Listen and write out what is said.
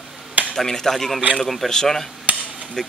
También estás aquí conviviendo con personas de